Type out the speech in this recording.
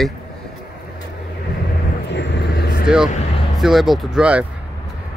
Still able to drive.